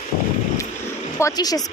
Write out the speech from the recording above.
25।